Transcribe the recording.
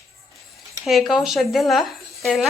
हे एक औषध दिलं त्याला.